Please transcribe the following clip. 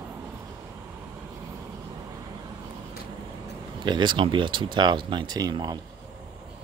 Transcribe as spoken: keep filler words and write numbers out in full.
Okay, this is gonna be a two thousand nineteen model.